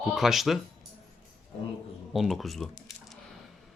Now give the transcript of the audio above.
Bu kaçlı? 19'lu. 19'lu.